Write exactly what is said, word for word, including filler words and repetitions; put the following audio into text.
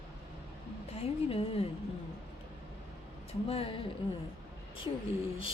음, 다육이는 음, 정말 음, 키우기.